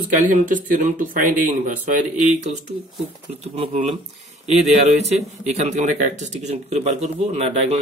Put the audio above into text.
Cayley Hamilton's theorem to find A inverse, where A equals to, খুব গুরুত্বপূর্ণ problem, এ দেয়া রয়েছে। এখান থেকে আমরা ক্যারেক্টারিস্টিক ইকুয়েশন কি করে বার করবো না, ডায়াগোনাল।